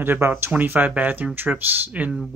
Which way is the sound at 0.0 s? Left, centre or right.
Right.